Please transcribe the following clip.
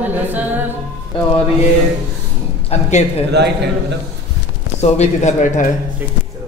और ये अनिकेत है, राइट हैंड मतलब शोभित इधर बैठा है।